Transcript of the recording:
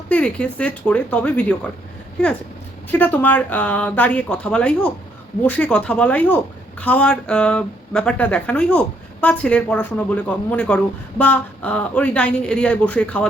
রেখে সেট করে তবে ভিডিও করে, ঠিক আছে? সেটা তোমার দাঁড়িয়ে কথা বলাই হোক, বসে কথা বলাই হোক, খাওয়ার ব্যাপারটা দেখানোই হোক, বা ছেলের পড়াশোনা বলে মনে করো, বা ওই ডাইনিং এরিয়ায় বসে খাওয়া।